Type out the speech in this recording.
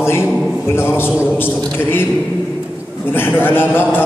العظيم وبلغ رسوله المصطفى الكريم، ونحن على ما.